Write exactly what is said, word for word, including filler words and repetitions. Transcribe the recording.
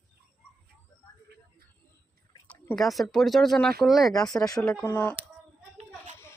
গাছের পরিচর্যা না করলে গাছের আসলে কোনো।